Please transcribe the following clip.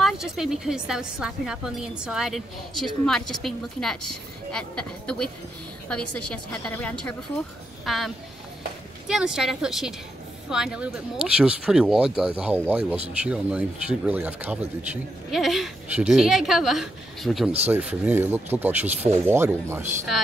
Might have just been because they were slapping up on the inside and she might have just been looking at the whip. Obviously she hasn't had that around her before. Down the straight I thought she'd find a little bit more. She was pretty wide though the whole way, wasn't she? I mean, she didn't really have cover, did she? Yeah. She did. She had cover. We couldn't see it from here. It looked like she was four wide almost.